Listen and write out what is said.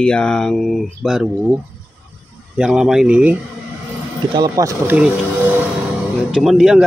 Yang baru, yang lama ini kita lepas seperti ini. Ya, cuman dia